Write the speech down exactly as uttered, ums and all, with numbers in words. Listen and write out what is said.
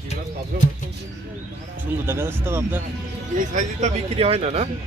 সুন্দর দেখা যাচ্ছে তো আপনার। এই সাইজটা বিক্রি হয় না না?